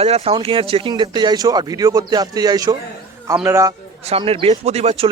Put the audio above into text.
যারা sound কিংয়ের checking দেখতে চাইছো আর ভিডিও করতে আসতে চাইছো, আপনারা সামনের বৃহস্পতিবার চলে।